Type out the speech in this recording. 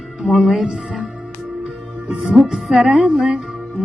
Молився. Звук сирени.